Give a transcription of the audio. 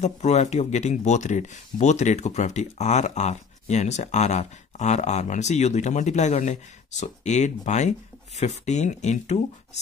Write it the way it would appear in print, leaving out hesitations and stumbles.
The probability of getting both red, both रेडको probability RR, यहाँ हेर्नुहोस् है, RR RR भनेपछि यो दुईटा मल्टिप्लाई गर्ने। So 8 by 15 into.